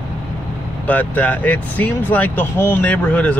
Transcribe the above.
But it seems like the whole neighborhood is